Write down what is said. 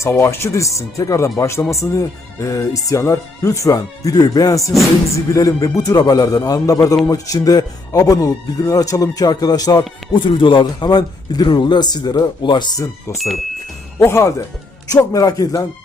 Savaşçı dizisinin tekrardan başlamasını isteyenler lütfen videoyu beğensin, sayımızı bilelim ve bu tür haberlerden anında haberdar olmak için de abone olup bildirimleri açalım ki arkadaşlar bu tür videolar hemen bildirim yoluyla sizlere ulaşsın dostlarım. O halde çok merak edilen